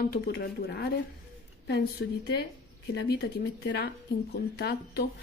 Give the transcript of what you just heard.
Quanto potrà durare? Penso di te che la vita ti metterà in contatto.